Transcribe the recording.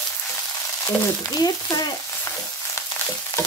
Ummet Riehrei.